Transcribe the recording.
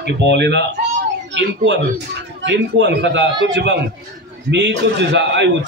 Kibawl in a, innkuan khat ah tu chibang, mi tu chizah ahi uh.